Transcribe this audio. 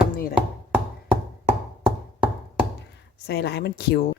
นี่แหละ ใส่หลายมันขิว